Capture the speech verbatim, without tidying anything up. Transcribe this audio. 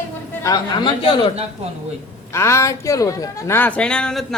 આ- આમાં કયો લોટ? નાખવાનું હોય. આ કયો લોટ છે? ના, શેણાનો નથી.